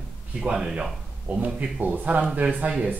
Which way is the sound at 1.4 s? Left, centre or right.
Right.